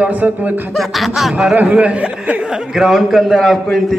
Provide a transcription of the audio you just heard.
दर्शक में खचाखच भरा हुआ है। ग्राउंड के अंदर आपको।